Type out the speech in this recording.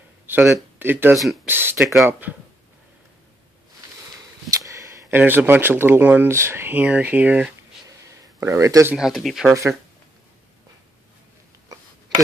so that it doesn't stick up. And there's a bunch of little ones here, here, whatever. It doesn't have to be perfect.